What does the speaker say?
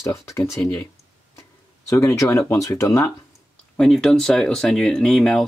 Stuff to continue. So we're going to join up once we've done that. When you've done so, it'll send you an email.